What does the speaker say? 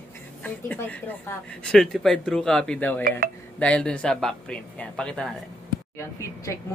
Certified true copy. Certified true copy daw, ayan. Dahil dun sa back print. Ayan, pakita natin. Ayan, fit check.